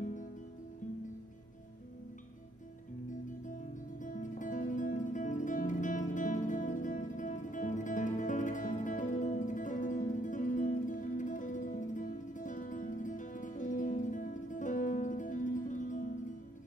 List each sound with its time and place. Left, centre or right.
4.0 s music: left